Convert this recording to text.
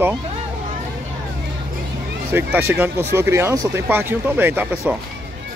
Você que tá chegando com sua criança, tem parquinho também, tá, pessoal?